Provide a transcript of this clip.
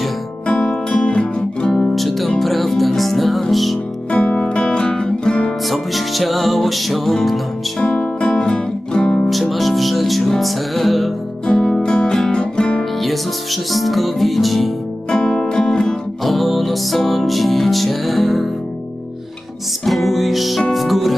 Czy tę prawdę znasz? Co byś chciał osiągnąć? Czy masz w życiu cel? Jezus wszystko widzi, On osądzi cię. Spójrz w górę.